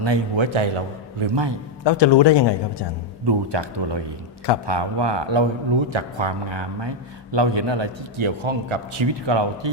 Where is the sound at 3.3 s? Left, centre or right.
Right.